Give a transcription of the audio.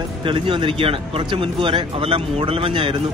തെളിഞ്ഞു വന്നിരിക്കുകയാണ്. കുറച്ച് മുൻപ് വരെ അതെല്ലാം മൂടൽമഞ്ഞായിരുന്നു.